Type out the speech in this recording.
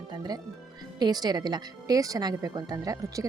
ಅಂತಂದರೆ ಟೇಸ್ಟೇ ಇರೋದಿಲ್ಲ. ಟೇಸ್ಟ್ ಚೆನ್ನಾಗಿರಬೇಕು ಅಂತಂದರೆ ರುಚಿಗೆ.